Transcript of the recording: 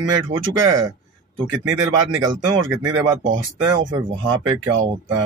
Minute हो चुका है, तो कितनी देर बाद निकलते हैं और कितनी देर बाद पहुंचते हैं और फिर वहां पे क्या होता है।